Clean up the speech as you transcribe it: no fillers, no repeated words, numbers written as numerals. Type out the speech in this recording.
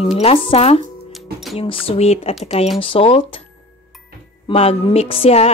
Lasa, yung sweet at saka yung salt. Mag-mix siya.